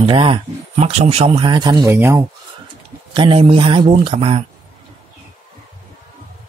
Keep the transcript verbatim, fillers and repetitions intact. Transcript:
Ra mắc song song hai thanh với nhau. Cái này mười hai vôn các bạn.